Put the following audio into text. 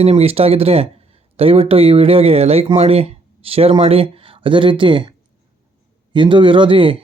ನಿಮ್ಗೆ ಇಷ್ಟ ಆಗಿದ್ದರೆ ದಯವಿಟ್ಟು ಈ ವಿಡಿಯೋಗೆ ಲೈಕ್ ಮಾಡಿ, ಶೇರ್ ಮಾಡಿ. ಅದೇ ರೀತಿ ಹಿಂದೂ ವಿರೋಧಿ.